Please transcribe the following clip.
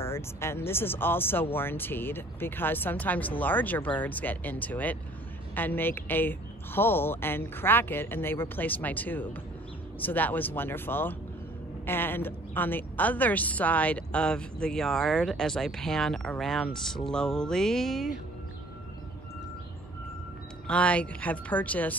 And this is also warrantied because sometimes larger birds get into it and make a hole and crack it, and they replaced my tube. So that was wonderful. And on the other side of the yard, as I pan around slowly, I have purchased